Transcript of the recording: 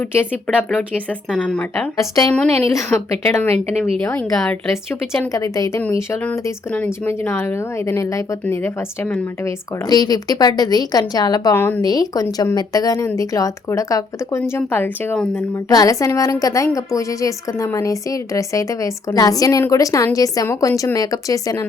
Shoot చేసి ఇప్పుడు upload చేసేస్తాను అనమాట. ఫస్ట్ టైం నేను ఇలా పెట్టడం వెంటనే వీడియో. ఇంకా డ్రెస్ చూపించాను కదా, ఇదైతే మీషోలో నుండి తీసుకున్నాను. ఇంచుమించు 4-5 నెలలు అయిపోతుంది. ఇదే ఫస్ట్ టైం అనమాట వేసుకోవడం. 350 పడ్డది, కానీ చాలా బాగుంది. కొంచెం మెత్తగానే ఉంది క్లాత్ కూడా, కాకపోతే కొంచెం పల్చగా ఉందన్నమాట. ఇవాళ శనివారం కదా, ఇంకా పూజ చేసుకుందాం అనేసి డ్రెస్ అయితే వేసుకున్నాను. లాస్ట్ నేను కూడా స్నానం చేసాము, కొంచెం మేకప్ చేశాను.